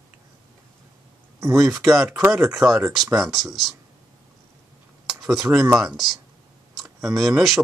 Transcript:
We've got credit card expenses for 3 months, and the initial